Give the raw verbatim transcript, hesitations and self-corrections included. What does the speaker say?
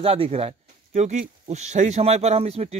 दिख रहा है, क्योंकि उस सही समय पर हम इसमें।